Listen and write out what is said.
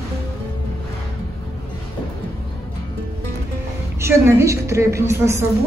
Еще одна вещь, которую я принесла с собой.